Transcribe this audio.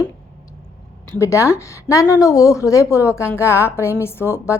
బిడ్డ, నన్ను నువ్వు హృదయపూర్వకంగా ప్రేమిస్తూ.